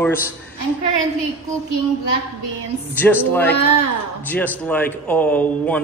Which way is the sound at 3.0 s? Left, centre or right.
Centre.